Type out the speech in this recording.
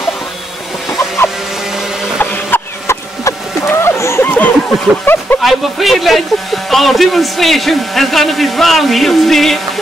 I'm afraid, lads, our demonstration has gone a bit wrong here today.